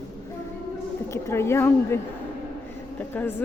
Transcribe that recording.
Такі троянди, така.